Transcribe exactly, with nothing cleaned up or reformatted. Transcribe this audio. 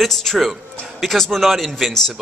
It's true, because we're not invincible.